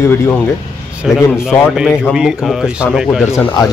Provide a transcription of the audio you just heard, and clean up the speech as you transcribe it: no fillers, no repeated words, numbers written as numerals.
Video होंगे, लेकिन short में हम मुख्य मुख्य स्थानों को दर्शन आज।